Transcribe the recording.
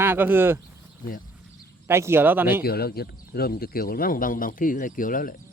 ก็คือ เนี่ย ได้เกี่ยวแล้วตอนนี้ ได้เกี่ยวแล้วจะเริ่มจะเกี่ยวแล้วมั้งบางที่ได้เกี่ยวแล้วแหละ